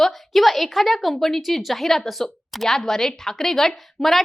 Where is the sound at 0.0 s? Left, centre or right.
Centre.